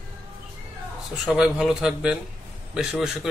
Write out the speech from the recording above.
সবাই ভালো থাকবেন, বেশি বেশি করে।